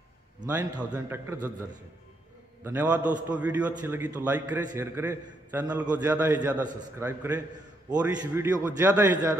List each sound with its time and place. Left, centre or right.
0.4 s a man's voice: centre
2.6 s a man's voice: centre
6.6 s a man's voice: right
7.0 s a man's voice: centre